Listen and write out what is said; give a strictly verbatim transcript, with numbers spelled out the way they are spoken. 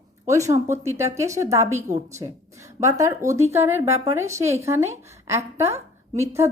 ওই সম্পত্তিটাকে সে দাবি করছে বা তার অধিকারের ব্যাপারে সে এখানে একটা মিথ্যা।